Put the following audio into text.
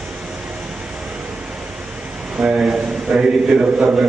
मैं तहरीक के दफ्तर में।